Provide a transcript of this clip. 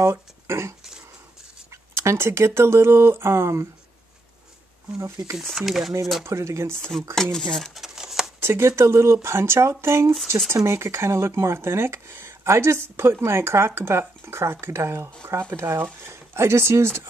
And to get the little, I don't know if you can see that. Maybe I'll put it against some cream here. To get the little punch out things, just to make it kind of look more authentic, I just put my Crop-A-Dile. I just used